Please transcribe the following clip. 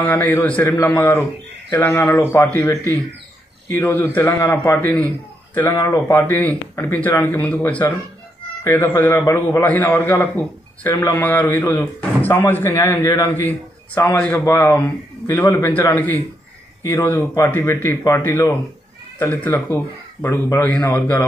ఈరోజు షర్మిలమ్మ గారు తెలంగాణలో పార్టీ పెట్టి ఈరోజు తెలంగాణలో పార్టీని నడిపించడానికి ముందుకు వచ్చారు. పేద ప్రజల, బడుగు బలహీన వర్గాలకు షర్మిలమ్మ గారు ఈరోజు సామాజిక న్యాయం చేయడానికి, సామాజిక విలువలు పెంచడానికి ఈరోజు పార్టీ పెట్టి పార్టీలో దళితులకు, బడుగు బలహీన వర్గాల.